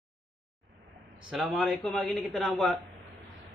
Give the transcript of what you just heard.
Assalamualaikum. Hari ni kita nak buat.